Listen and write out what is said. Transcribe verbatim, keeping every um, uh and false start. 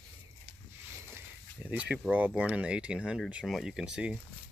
Yeah, these people were all born in the eighteen hundreds from what you can see.